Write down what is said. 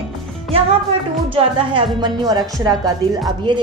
यहाँ पर टूट जाता है अभिमन्यु और अक्षरा का दिल। अब ये।